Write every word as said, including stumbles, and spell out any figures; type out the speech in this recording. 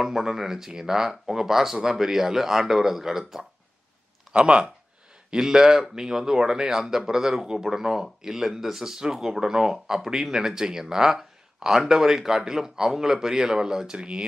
பண்ணணும்னு நினைச்சீங்கன்னா உங்க பாஸ்டர் தான் பெரிய ஆளு, ஆண்டவர் அதுக்கு அடுத்தான். ஆமா, இல்லை நீங்க வந்து உடனே அந்த பிரதருக்கு கூப்பிடணும், இல்லை இந்த சிஸ்டருக்கு கூப்பிடணும் அப்படின்னு நினைச்சீங்கன்னா ஆண்டவரை காட்டிலும் அவங்கள பெரிய லெவல்ல வச்சிருக்கீங்க.